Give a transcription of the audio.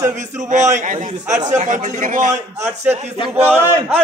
20 रुपये, 825 रुपये, 830 रुपये.